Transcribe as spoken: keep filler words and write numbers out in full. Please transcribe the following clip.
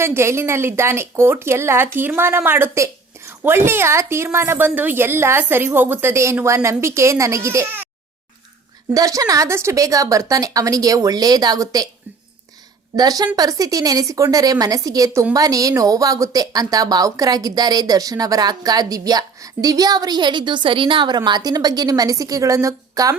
ಜೈಲಿನಲ್ಲಿದ್ದಾನೆ. Court ಎಲ್ಲ ತೀರ್ಮಾನ ಮಾಡುತ್ತೆ. ಒಳ್ಳೆಯ ತೀರ್ಮಾನ ಬಂದು ಎಲ್ಲ ಸರಿ ಹೋಗುತ್ತದೆ ಎನ್ನುವ ನಂಬಿಕೆ ನನಗಿದೆ. ದರ್ಶನ್ ಆದಷ್ಟು ಬೇಗ ಬರ್ತಾನೆ, ಅವನಿಗೆ ಒಳ್ಳೆಯದಾಗುತ್ತೆ. ದರ್ಶನ್ ಪರಿಸ್ಥಿತಿ ನೆನೆಸಿಕೊಂಡರೆ ಮನಸ್ಸಿಗೆ ತುಂಬಾನೇ ನೋವಾಗುತ್ತೆ ಅಂತ ಭಾವುಕರಾಗಿದ್ದಾರೆ ದರ್ಶನ್ ಅವರ ಅಕ್ಕ ದಿವ್ಯಾ. ದಿವ್ಯಾ ಅವರು ಹೇಳಿದ್ದು ಸರಿನಾ? ಅವರ ಮಾತಿನ ಬಗ್ಗೆ ನಿಮ್ಮ ಅನಿಸಿಕೆಗಳನ್ನು ಕಾಮೆಂಟ್.